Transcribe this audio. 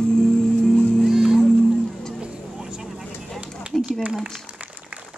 Thank you very much.